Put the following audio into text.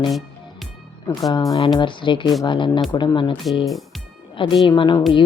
ఒక యానివర్సరీకి ఇవ్వాలన్నా కూడా మనకి అది మనం.